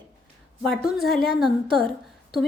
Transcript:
वाटून झाल्यानंतर तुम्ही